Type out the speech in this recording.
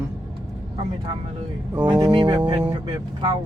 เขาไม่ทำมาเลย โอ้ มันจะมีแบบแผ่นกับแบบเพลา